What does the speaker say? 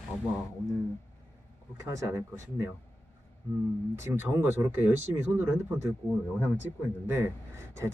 아마 오늘 그렇게 하지 않을까 싶네요. 지금 정우가 저렇게 열심히 손으로 핸드폰 들고 영상을 찍고 있는데 제.